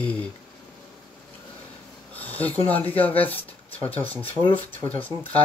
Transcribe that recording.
Regionalliga West 2012/2013.